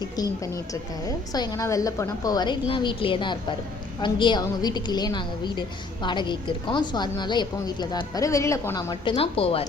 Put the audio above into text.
Clean பண்ணிகிட்ருக்காரு. So எங்கன்னா வெளில போனால் போவார், இல்லைனா வீட்டிலேயே தான் இருப்பார். அங்கேயே அவங்க வீட்டுக்கீழேயே நாங்கள் வீடு வாடகைக்கு இருக்கோம். ஸோ அதனால எப்போவும் வீட்டில் தான் இருப்பார். வெளியில் போனால் மட்டும்தான் போவார்.